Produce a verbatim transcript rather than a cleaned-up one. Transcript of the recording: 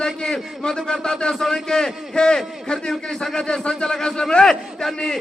देखील मधुकर तात्या सोळंके हे खरेदी विक्री संघाचे संचालक असल्यामुळे त्यांनी.